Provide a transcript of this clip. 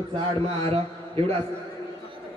चाडमा आएर एउटा।